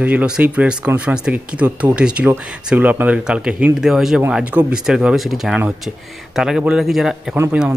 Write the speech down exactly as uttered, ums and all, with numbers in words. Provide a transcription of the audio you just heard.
হয়েছিল, সেই press conference থেকে কী তথ্য উঠে এসেছিলো সেগুলো আপনাদেরকে কালকে হিন্ট দেওয়া হয়েছে এবং আজকেও বিস্তারিতভাবে সেটি জানানো হচ্ছে। তার আগে বলে রাখি, যারা এখনও পর্যন্ত।